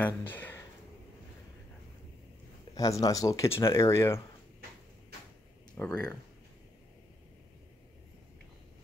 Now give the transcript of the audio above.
And it has a nice little kitchenette area over here.